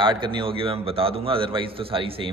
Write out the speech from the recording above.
Add करनी होगी मैं बता दूंगा, अदरवाइज तो सारी सेम।